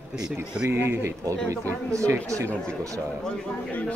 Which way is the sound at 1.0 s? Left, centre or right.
Right.